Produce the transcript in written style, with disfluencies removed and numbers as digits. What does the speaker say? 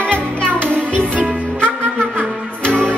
Arăt ca un pisic, ha, ha, ha, ha.